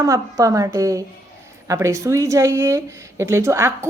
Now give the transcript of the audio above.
આપવા માટે આપણે સૂઈ જઈએ. એટલે જો આખું.